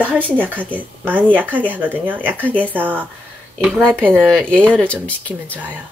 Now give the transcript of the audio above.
훨씬 약하게, 많이 약하게 하거든요. 약하게 해서 이 후라이팬을 예열을 좀 시키면 좋아요.